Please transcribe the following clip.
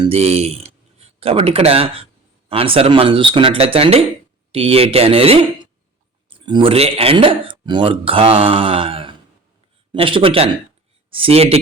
కాబట్టి ఇక్కడ ఆన్సర్ మనం చూసుకున్నట్లయితే అండి, టిఏటి అనేది Murray and Morgan. Next question, CAT.